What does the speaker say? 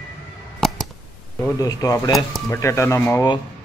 તો દોસ્તો, આપણે બટેટાનો માવો.